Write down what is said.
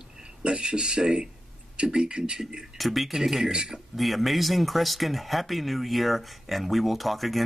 Let's just say to be continued. To be continued. The amazing Kreskin, Happy New Year, and we will talk again.